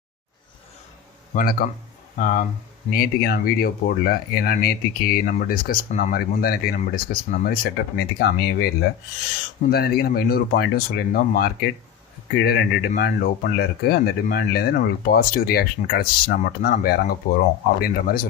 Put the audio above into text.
வணக்கம். நேற்றுக்கு நான் வீடியோ போடல. ஏன்னா நேற்றுக்கு நம்ம டிஸ்கஸ் பண்ண மாதிரி, முந்தா நேற்றுக்கு நம்ம டிஸ்கஸ் பண்ண மாதிரி செட்டப் நேற்றுக்கு அமையவே இல்லை. முந்தா நேற்றுக்கு நம்ம இன்னொரு பாயிண்ட்டும் சொல்லியிருந்தோம். மார்க்கெட் கீழே ரெண்டு டிமாண்ட் ஓப்பனில் இருக்குது. அந்த டிமாண்ட்லேருந்து நம்மளுக்கு பாசிட்டிவ் ரியாக்ஷன் கிடச்சிச்சின்னா மட்டும்தான் நம்ம இறங்க போகிறோம் அப்படின்ற மாதிரி.